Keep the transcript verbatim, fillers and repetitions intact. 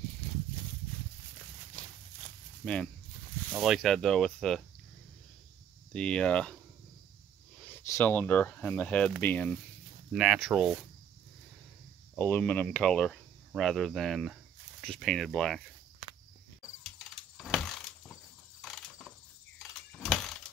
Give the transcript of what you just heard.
Man, I like that though, with the, the uh, cylinder and the head being natural aluminum color rather than just painted black.